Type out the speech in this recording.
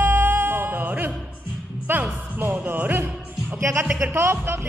戻る、 Bounce、戻る、起き上がってくる、遠く取って。